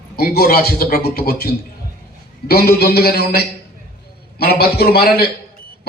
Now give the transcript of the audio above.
ఇంకో రాక్షస ప్రభుత్వం వచ్చింది. దొందు దొందుగానే ఉన్నాయి. మన బతుకులు మారలే.